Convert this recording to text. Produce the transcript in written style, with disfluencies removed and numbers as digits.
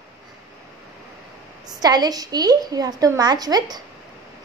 Stylish E, you have to match with.